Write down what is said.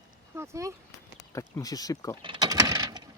Mocniej? Tak musisz szybko.